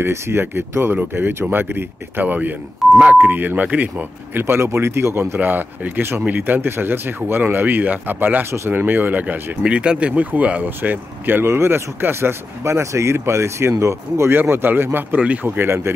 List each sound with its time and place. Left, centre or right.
0.0 s speech: right
1.1 s speech: right
2.8 s beep: centre
3.2 s speech: right
4.3 s speech: right
9.6 s speech: right
10.8 s speech: right
11.4 s speech: right
14.3 s speech: right